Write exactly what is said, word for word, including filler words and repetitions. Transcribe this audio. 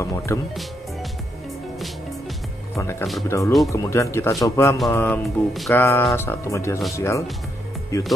Modem. Konekkan terlebih dahulu, kemudian kita coba membuka satu media sosial, YouTube.